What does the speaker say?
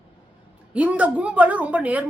இந்த கும்பலும் ரொம்ப நேர்மையான.